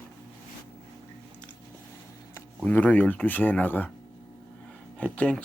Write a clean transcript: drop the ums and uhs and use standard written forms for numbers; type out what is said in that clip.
오늘은 12시에 나가. 해쨍.